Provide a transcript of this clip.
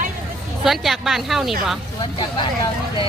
สวนจากบ้านเฮานี่บ่ สวนจากบ้านเรานี่แหละ